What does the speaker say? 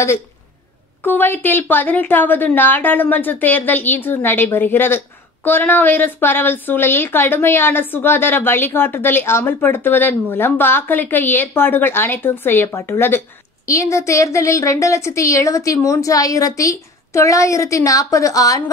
குவைத்தில் 18வது நாடாளுமன்ற தேர்தல் இன்று நடைபெறுகிறது. கொரோனா வைரஸ் பரவல் சூழலில் கடுமையான சுகாதார வழிகாட்டுதலை அமல்படுத்துவதன் மூலம் வாக்களிக்க ஏற்பாடுகள் அனைத்தும் செய்யப்பட்டுள்ளது. இந்த தேர்தலில் 2,73,940 ஆண்கள்.